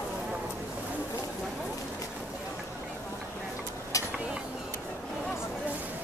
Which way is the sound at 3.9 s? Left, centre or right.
Left.